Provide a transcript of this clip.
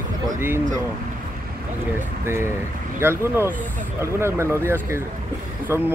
México Lindo, y algunas melodías que son.